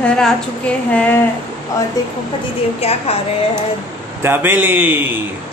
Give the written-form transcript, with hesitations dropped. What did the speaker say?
घर आ चुके हैं और देखो पतिदेव क्या खा रहे हैं। दाबेली।